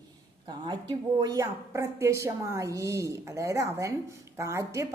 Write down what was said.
കാറ്റ് പോയി അപ്രത്യക്ഷമായി. അതായത് അവൻ കാറ്റ്.